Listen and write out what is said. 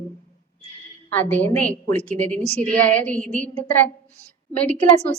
അതേന്നേ, കുളിക്കുന്നതിന് ശരിയായ രീതിയുണ്ടത്രേ. മെഡിക്കൽ.